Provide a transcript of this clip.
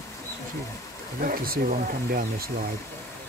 I'd love to see one come down this slide.